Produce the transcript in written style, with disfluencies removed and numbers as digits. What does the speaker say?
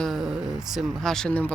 Цим Гашиним.